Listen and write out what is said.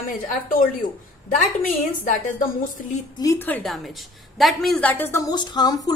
I've told you. That means that is the most lethal damage. That means that is the most harmful.